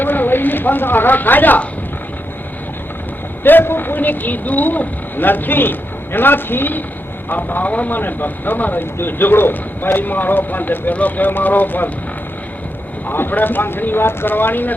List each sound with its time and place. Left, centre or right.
0.0 s speech: left
3.4 s speech: left
13.1 s speech: left